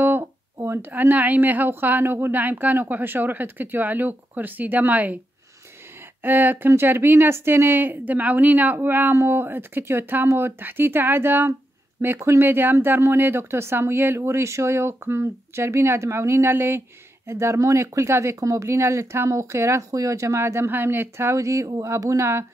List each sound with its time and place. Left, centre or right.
0.0 s a sound: right
0.8 s speech: right
6.2 s a woman's voice: right